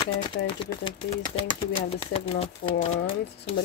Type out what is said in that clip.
Clarify Jupiter, please. Thank you. We have the Seven of Wands. Somebody.